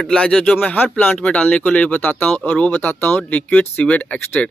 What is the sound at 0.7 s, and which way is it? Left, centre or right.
Speech, left.